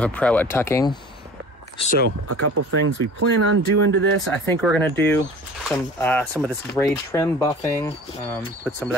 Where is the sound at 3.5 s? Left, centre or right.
Right.